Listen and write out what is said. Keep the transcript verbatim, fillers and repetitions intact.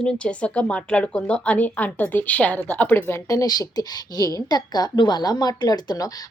చేశాక మాట్లాడుకుందాం అని అంటది శారద. అప్పుడు వెంటనే శక్తి, ఏంటక్క నువ్వు అలా మాట్లాడుతున్నావు?